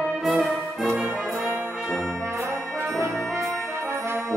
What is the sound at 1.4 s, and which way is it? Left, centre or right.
Brass instrument, right.